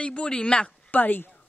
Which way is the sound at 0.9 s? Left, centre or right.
Left.